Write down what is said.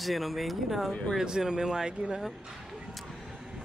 Gentleman, you know, real gentleman, like, you know.